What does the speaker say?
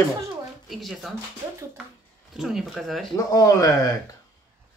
Otworzyłem. I gdzie są? No tutaj. To czemu nie pokazałeś? No Olek.